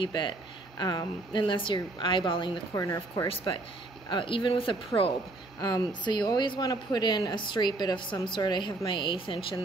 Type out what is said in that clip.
Bit, unless you're eyeballing the corner, of course, but even with a probe. So you always want to put in a straight bit of some sort. I have my 1/8 inch in.